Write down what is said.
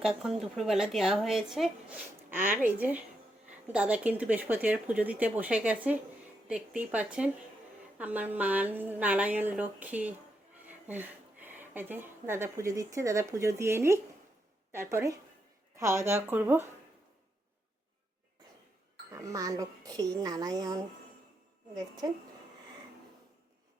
এখন দুপুরবেলা দেওয়া হয়েছে। আর এই যে দাদা কিন্তু বৃহস্পতিবার পুজো দিতে বসে গেছে, দেখতেই পাচ্ছেন আমার মা নারায়ণ লক্ষ্মী। এই যে দাদা পুজো দিচ্ছে, দাদা পুজো দিয়ে নিক, তারপরে খাওয়া দাওয়া করব। মা লক্ষ্মী নারায়ণ দেখছেন।